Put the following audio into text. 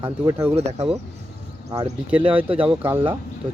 শান্তিপুরের ঠাকুরগুলো দেখাবো। আর বিকেলে হয়তো যাবো কালনা। তো।